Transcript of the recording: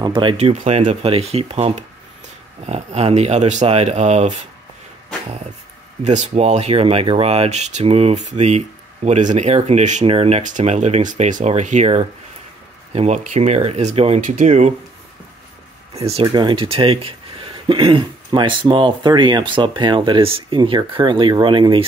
But I do plan to put a heat pump on the other side of this wall here in my garage to move the what is an air conditioner next to my living space over here. And what Qmerit is going to do is they're going to take my small 30 amp sub panel that is in here currently running the